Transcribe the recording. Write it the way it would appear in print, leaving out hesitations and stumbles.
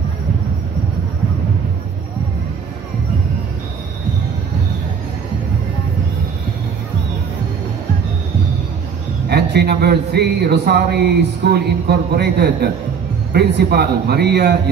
Entry number 3, Rosary School Incorporated, Principal Maria.